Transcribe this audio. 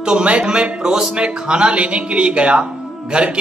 तो मैं पड़ोस में खाना लेने के लिए गया। घर के।